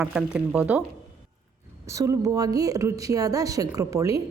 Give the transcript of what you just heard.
ಮಾಡ್ಕೊಂಡು ತಿನ್ಬೋದು. ಸುಲಭವಾಗಿ ರುಚಿಯಾದ ಶಂಕರಪೋಳಿ.